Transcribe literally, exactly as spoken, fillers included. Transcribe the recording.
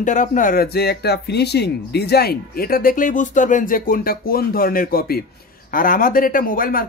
আপনার যে একটা ফিনিশিং ডিজাইন, এটা দেখলেই বুঝতে পারবেন যে কোনটা কোন ধরনের কপি। আর আমাদের এটা মোবাইল মার্কেট।